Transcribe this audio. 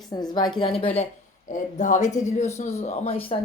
Belki de hani böyle davet ediliyorsunuz ama işte.